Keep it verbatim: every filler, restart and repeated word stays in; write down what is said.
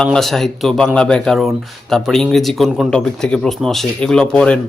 বাংলা সাহিত্য, বাংলা ব্যাকরণ, তারপর ইংরেজি কোন কোন টপিক থেকে প্রশ্ন আসে, এগুলো পড়েন।